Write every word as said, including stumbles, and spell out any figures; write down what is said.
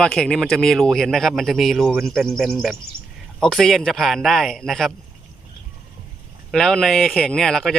ว่าเข่งนี้มันจะมีรูเห็นไหมครับ มันจะมีรูเป็นเป็นเป็นแบบ ออกซิเจนจะผ่านได้นะครับ แล้วในเข่งเนี่ยเราก็จะ